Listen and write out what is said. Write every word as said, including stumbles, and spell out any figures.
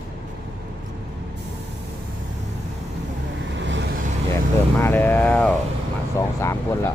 แขกเริ่มมาแล้ว มาสองสามคนละ